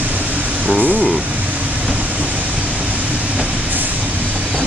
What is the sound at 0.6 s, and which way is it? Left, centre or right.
Speech, right.